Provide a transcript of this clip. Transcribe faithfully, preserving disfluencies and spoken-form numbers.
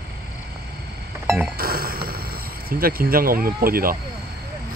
응. 진짜 긴장감 없는 버디다.